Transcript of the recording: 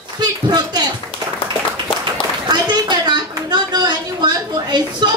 Street protest. I think that I do not know anyone who is so